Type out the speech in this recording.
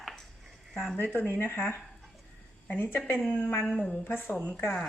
ตามด้วยตัวนี้นะคะ อันนี้จะเป็นมันหมูผสมกับ